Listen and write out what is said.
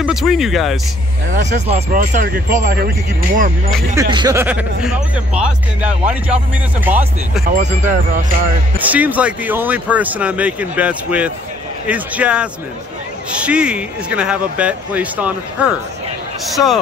In between you guys. And that's his loss, bro. It's starting to get cold out here. We can keep it warm, you know what I mean? If I was in Boston, why didn't you offer me this in Boston? I wasn't there, bro. Sorry. It seems like the only person I'm making bets with is Jasmine. She is going to have a bet placed on her. So.